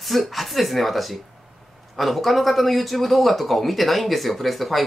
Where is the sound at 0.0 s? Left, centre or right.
Centre.